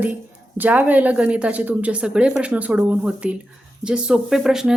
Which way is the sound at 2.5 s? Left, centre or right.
Right.